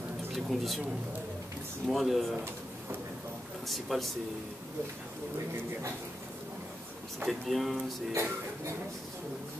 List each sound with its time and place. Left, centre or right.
0.3 s speech: centre
1.9 s speech: centre
3.6 s speech: centre
7.2 s speech: centre
8.1 s speech: right